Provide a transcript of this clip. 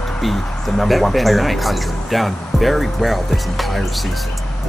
To be the number one player in the country. Done very well this entire season.